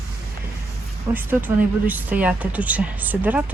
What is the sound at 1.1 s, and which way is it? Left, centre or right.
Speech, centre.